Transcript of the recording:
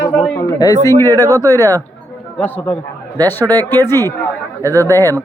এই চিংড়ি এটা কত? এটা 150 টাকা। 150 টাকা কেজি। এই যে দেখেন।